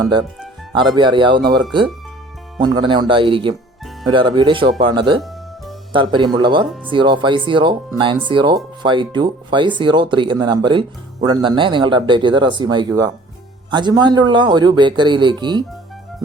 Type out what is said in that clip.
ഉണ്ട്. അറബി അറിയാവുന്നവർക്ക് മുൻഗണന ഉണ്ടായിരിക്കും. ഒരു അറബിയുടെ ഷോപ്പാണത്. താല്പര്യമുള്ളവർ 0509052503 എന്ന നമ്പറിൽ ഉടൻ തന്നെ നിങ്ങളുടെ അപ്ഡേറ്റ് ചെയ്ത റെസ്യൂം അയക്കുക. അജ്മാനിലുള്ള ഒരു ബേക്കറിയിലേക്ക്.